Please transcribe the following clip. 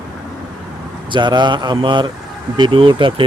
যারা আমার ভিডিওটা।